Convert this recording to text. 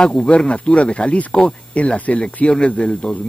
Gubernatura de Jalisco en las elecciones del